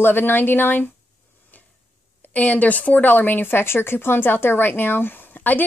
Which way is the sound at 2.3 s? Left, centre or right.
Left.